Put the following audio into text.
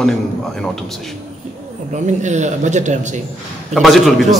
In autumn session. I mean, budget, I'm saying. A budget will be the